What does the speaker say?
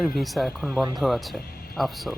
Visa এখন বন্ধ আছে, আফসোস।